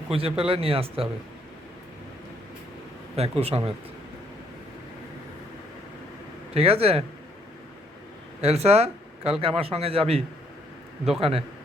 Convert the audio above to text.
খুঁজে পেলে নিয়ে আসতে হবে প্যাঁকু সমেত। ঠিক আছে এলসা, কালকে আমার সঙ্গে যাবি দোকানে।